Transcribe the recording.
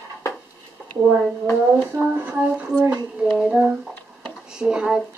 When Rosa Parks was little, she had